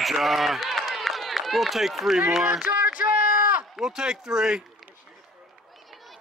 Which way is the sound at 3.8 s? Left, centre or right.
Centre.